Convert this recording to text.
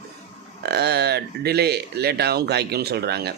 Delay லேட்டாகவும் காய்க்கும்னு சொல்கிறாங்க.